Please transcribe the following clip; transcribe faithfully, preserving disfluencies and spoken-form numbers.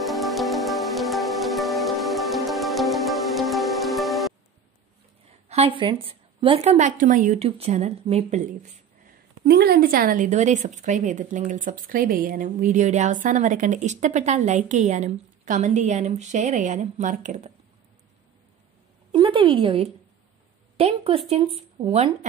Hi friends, welcome back to my YouTube channel Maple Leaves. നിങ്ങൾ എന്റെ channel ഇതുവരെ subscribe ചെയ്തിട്ടില്ലെങ്കിൽ സബ്സ്ക്രൈബ് ചെയ്യാനും വീഡിയോയുടെ അവസാനം വരെ കണ്ട് ഇഷ്ടപ്പെട്ടാൽ ലൈക്ക് ചെയ്യാനും കമൻറ്റ് ചെയ്യാനും ഷെയർ ചെയ്യാനും മറക്കരുത്. ഇന്നത്തെ വീഡിയോയിൽ ten questions one.